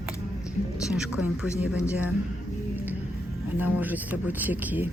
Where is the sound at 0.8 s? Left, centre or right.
Centre.